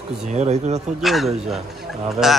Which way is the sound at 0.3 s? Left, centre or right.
Centre.